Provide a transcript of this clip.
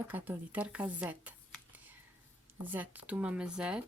To literka Z. Z, tu mamy Z.